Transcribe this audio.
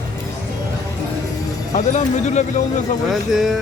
Hadi lan, müdürle bile olmuyorsa bu iş. Hadi.